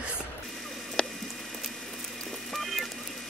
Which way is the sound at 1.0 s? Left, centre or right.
Centre.